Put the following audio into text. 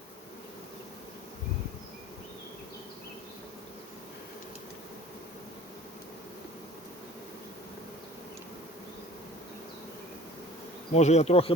Може, я трохи.